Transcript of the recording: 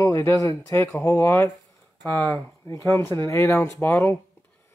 It doesn't take a whole lot. It comes in an 8-ounce bottle.